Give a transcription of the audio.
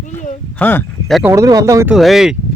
ಹಾಂ, ಯಾಕೆ ಹೊಡೆದ್ರು ಹೊಲ್ದಾಗ ಹೋಯ್ತದ. ಏಯ್.